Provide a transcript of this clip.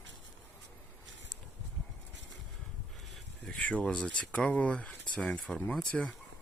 Якщо вас зацікавила ця інформація,